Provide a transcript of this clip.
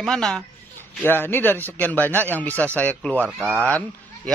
Mana? Ya, ini dari sekian banyak yang bisa saya keluarkan. Ya.